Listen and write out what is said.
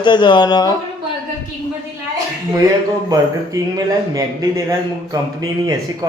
તો જવાનો. Burger king બધી લાય. મુએ કો બર્ગર કિંગ में લાય, મેકડી દેના કંપનીની હશે.